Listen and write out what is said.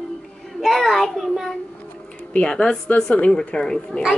No, Ivory Man. But yeah, that's something recurring for me.